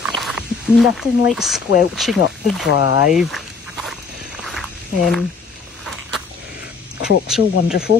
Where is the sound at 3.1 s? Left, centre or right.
Centre.